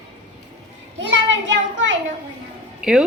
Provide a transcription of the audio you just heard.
લીલાબેન જેવું કોઈ ન બનાવે. એવું.